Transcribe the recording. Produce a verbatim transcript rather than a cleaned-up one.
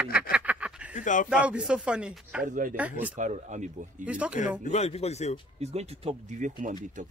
That would be so funny. That is why they call Carol Army boy. He's talking now. You gonna repeat what you say? He's going to talk the way human being talk.